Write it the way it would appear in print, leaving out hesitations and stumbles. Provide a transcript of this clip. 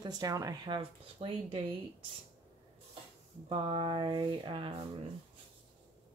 This down. I have Playdate by